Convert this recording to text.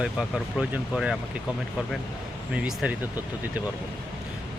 বা কারো প্রয়োজন পড়ে আমাকে কমেন্ট করবেন, আমি বিস্তারিত তথ্য দিতে পারবো।